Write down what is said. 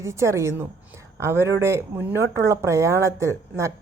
തിരിച്ചറിയുന്നു. അവരുടെ മുന്നോട്ടുള്ള പ്രയാണത്തിൽ.